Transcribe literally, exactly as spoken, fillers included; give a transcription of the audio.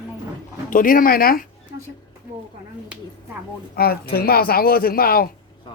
ตัวนี้ทำไมนะ ต้องเช็คโวก่อนว่ามีกี่สามโวหรือ อ่าถึงเปล่าสามเวอร์ถึงเปล่า